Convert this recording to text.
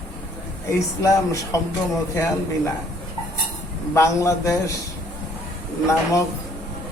ইসলাম শব্দ মুখে আনবি না। বাংলাদেশ নামক।